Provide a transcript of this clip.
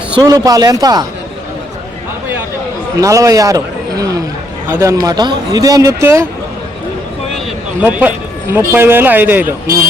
సూలు పాలు ఎంత? 46. అదే అనమాట. ఇదేం చెప్తే 30,000 55.